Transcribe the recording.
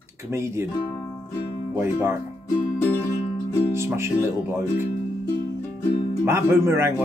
Comedian, way back. Smashing little bloke. My boomerang.